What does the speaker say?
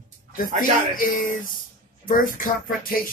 The theme is first confrontation.